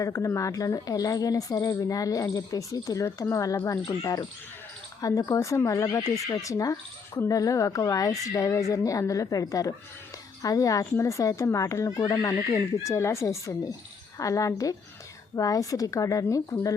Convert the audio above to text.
మాట్లాడుకున్న మాటలను ఎలాగైనా సరే వినాలి అని చెప్పేసి తిలోత్తమ వల్లభ అనుకుంటారు. అందుకోసం వల్లభ తీసుకొచ్చిన కుండలో ఒక వాయిస్ డైవర్జర్ని అందులో పెడతారు. అది ఆత్మలు సైతం మాటలను కూడా మనకు వినిపించేలా చేస్తుంది. అలాంటి వాయిస్ రికార్డర్ని కుండలో.